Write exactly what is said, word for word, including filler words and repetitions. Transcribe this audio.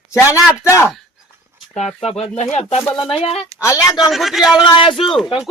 શેના હપ્તા? હપ્તા ભર નહીં, હપ્તા બદલા નહીં આયા. અલ્યા, કંકુતરી હાલવા આયા છું. કંકુ.